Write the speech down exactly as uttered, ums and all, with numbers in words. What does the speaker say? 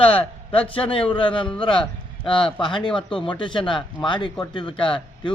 ತಕ್ಷಣ ಇವರು ಏನಂದ್ರೆ ಆ, ಪಹಣಿ ಮತ್ತು ಮೊಟೇಶನ ಮಾಡಿ ಕೊಟ್ಟಿದ್ದಕ್ಕೆ.